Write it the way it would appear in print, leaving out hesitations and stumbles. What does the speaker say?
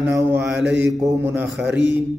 Au alaihi qaumun akharin.